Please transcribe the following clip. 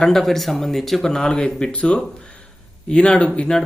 Current affairs సంబంధించి ఒక 4-5 bits ఈనాడు.